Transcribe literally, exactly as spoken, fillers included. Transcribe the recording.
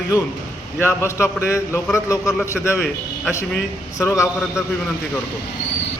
घेऊन या बसस्टॉपकडे लवकरात लवकर लक्ष द्यावे अशी मी सर्व गावकऱ्यांतर्फे विनंती करतो.